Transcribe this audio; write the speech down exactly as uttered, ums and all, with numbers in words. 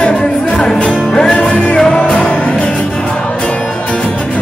Life, and we all.